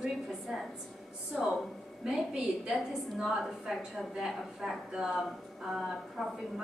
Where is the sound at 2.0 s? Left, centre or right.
Centre.